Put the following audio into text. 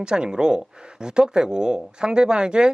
칭찬이므로 무턱대고 상대방에게